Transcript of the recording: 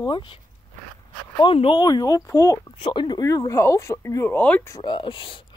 Porch? I know your porch. I know your house and your address.